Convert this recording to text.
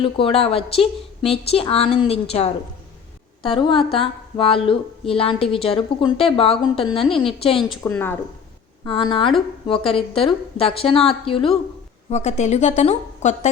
కూడా వచ్చి మెచ్చి ఆనందించారు. తరువాత వాళ్ళు ఇలాంటివి జరుపుకుంటే బాగుంటుందని నిశ్చయించుకున్నారు. ఆనాడు ఒకరిద్దరు దాక్షిణాత్యులూ, ఒక తెలుగతనూ కొత్తగా.